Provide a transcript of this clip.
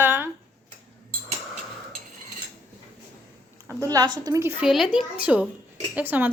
আব্দুল্লাহ আসো, তুমি কি ফেলে দিচ্ছ? দেখছো আমাদের।